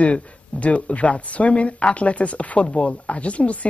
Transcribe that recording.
To do that. Swimming, athletics, football. I just want to see.